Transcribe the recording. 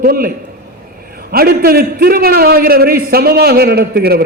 தொல்லை. அடுத்தது திருமணம் ஆகிறவரை சமமாக நடத்துகிறவர்.